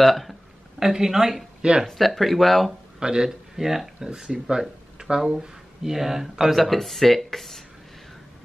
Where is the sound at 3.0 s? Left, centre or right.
Right.